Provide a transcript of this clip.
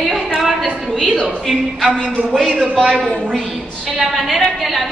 Ellos estaban destruidos. I mean, the way the Bible reads, En la manera que la